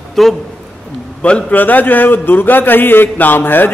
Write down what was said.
तो बलप्रदा जो है वो दुर्गा का ही एक नाम है।